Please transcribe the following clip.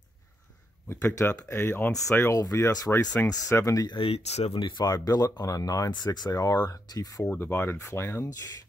We picked up a on sale VS Racing 7875 billet on a 96AR T4 divided flange.